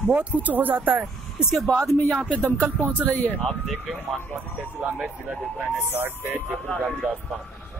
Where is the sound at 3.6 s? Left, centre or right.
Centre.